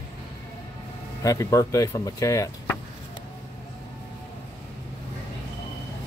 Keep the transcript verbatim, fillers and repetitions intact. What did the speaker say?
Happy birthday from the cat.